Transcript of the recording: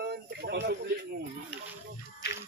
Pasubli muna.